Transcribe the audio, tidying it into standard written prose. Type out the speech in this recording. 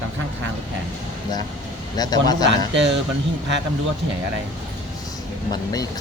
ตามข้างทางหรือแผง นะแล้วแต่ คนลูกหลาน วาสนา เจอบนหิ้งพระก็ไม่รู้ว่าที่ไหนอะไร มันไม่